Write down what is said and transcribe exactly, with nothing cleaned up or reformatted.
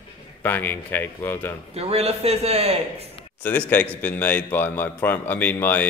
Banging cake, well done. Gorilla physics! So this cake has been made by my prime, I mean my